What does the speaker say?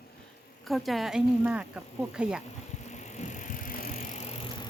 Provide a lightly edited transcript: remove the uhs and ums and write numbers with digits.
เขาจะไอ้นี่มากกับพวกขยะ